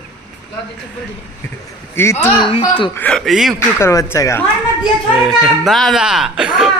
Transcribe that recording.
ई तू, ई क्यूकर बचेगा? मार मत दिया छोरे का। ना, ना। हाँ।